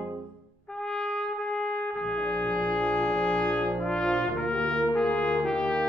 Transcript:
(no speech)